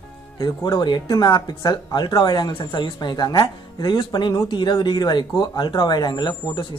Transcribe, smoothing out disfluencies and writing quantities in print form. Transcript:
இது கூட ஒரு 8 mega pixel ultra wide angle sensor use பண்ணியிருக்காங்க. இதை யூஸ் பண்ணி 120 டிகிரி வரைக்கும் அல்ட்ரா வைட் ஆங்கிளில் ஃபோட்டோஸ்.